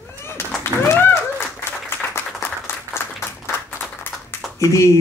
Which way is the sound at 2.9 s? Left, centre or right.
Left.